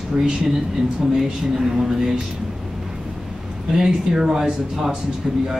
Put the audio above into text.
Excretion, inflammation, and elimination. And then he theorized that toxins could be